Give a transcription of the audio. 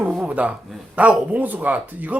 부분보다 나 오봉수가 이거.